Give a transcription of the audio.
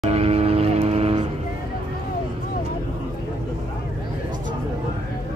(no speech)